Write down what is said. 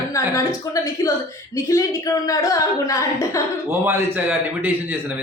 నడుచుకుంటా నిఖిల్ ఏంటి ఇక్కడ ఉన్నాడు అనుకున్నా అంట. ఓమాదిత్య గారిని ఇమిటేషన్ చేసిన.